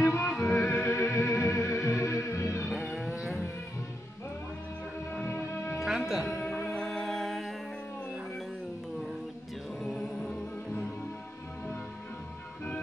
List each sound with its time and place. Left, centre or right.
0.2 s music: centre
0.6 s music: left
0.8 s music: left
2.7 s livestock: left
5.2 s music: left
5.9 s music: centre
6.5 s music: centre
9.8 s a capella: centre